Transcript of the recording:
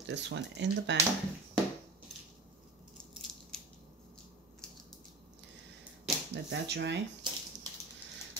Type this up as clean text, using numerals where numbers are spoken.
This one in the back. Let that dry.